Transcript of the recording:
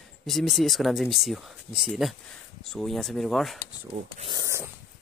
मिसी मिसी, यसको नाम चाहिँ मिसी हो, मिसी होइन। सो यहाँ छ मेरो घर। सो।